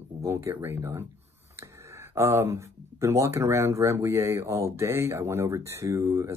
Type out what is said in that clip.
Won't get rained on. Been walking around Rambouillet all day. I went over to, as